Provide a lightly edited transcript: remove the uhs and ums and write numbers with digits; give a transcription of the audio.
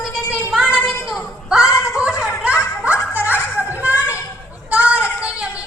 मानबिंदू, भारतभूषण, राष्ट्रभक्त, राष्ट्राभिमानी, उदार, संयमी.